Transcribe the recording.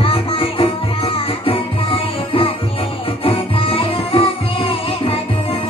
Ramai orang bermain batik, berkain batik baju.